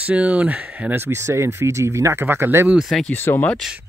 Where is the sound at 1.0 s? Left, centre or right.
Right.